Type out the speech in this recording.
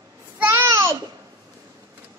Sad.